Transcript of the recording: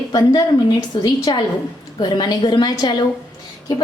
15 minute સુધી ચાલવું. ઘરમાં ને ઘરમાં ચાલો કે.